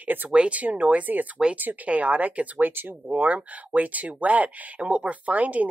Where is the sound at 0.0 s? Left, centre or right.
Right.